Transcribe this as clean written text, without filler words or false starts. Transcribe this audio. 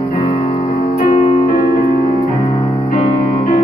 (no speech)